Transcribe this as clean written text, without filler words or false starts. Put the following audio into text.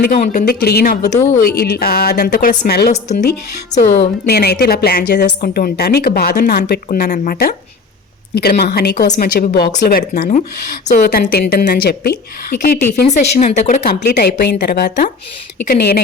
ఉంటుంది, క్లీన్ అవ్వదు, అదంతా కూడా స్మెల్ వస్తుంది. సో నేనైతే ఇలా ప్లాన్ చేసేసుకుంటూ ఉంటాను. ఇక బాదం నానపెట్టుకున్నాను అనమాట. ఇక్కడ మా హనీ కోసం అని చెప్పి బాక్స్లో పెడుతున్నాను. సో తను తింటుందని చెప్పి. ఇక ఈ టిఫిన్ సెషన్ అంతా కూడా కంప్లీట్ అయిపోయిన తర్వాత ఇక నేనైతే